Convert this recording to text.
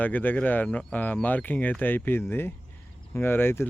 దగ్గర దగ్గర మార్కింగ్ అయితే అయిపోయింది. ఇంకా రైతులు.